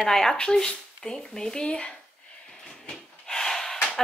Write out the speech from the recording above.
And I actually think maybe